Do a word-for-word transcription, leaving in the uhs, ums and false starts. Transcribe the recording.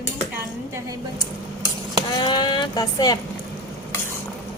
กันจะให้เบิ่ง อ่าตาแซ่บ